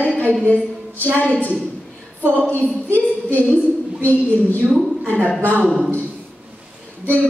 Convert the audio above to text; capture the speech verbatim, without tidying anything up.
Kindness, charity. For if these things be in you and abound, they.